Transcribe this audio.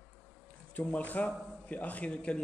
ثم الخاء في آخر الكلمة.